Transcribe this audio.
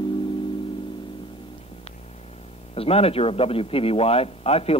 As manager of WPBY, I feel